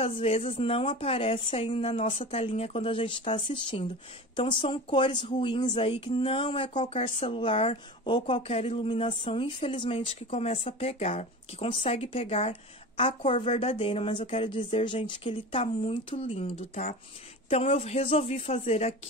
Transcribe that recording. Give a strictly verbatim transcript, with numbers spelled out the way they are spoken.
Vezes não aparece aí na nossa telinha quando a gente tá assistindo. Então, são cores ruins aí que não é qualquer celular ou qualquer iluminação, infelizmente, que começa a pegar, que consegue pegar a cor verdadeira. Mas eu quero dizer, gente, que ele tá muito lindo, tá? Então, eu resolvi fazer aqui.